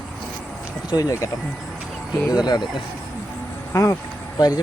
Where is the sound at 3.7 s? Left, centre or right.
Left.